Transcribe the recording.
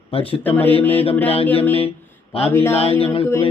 പരിശുദ്ധ മറിയമേ തമ്പുരാന്റെ അമ്മേ, പാപികളായ ഞങ്ങൾക്ക്.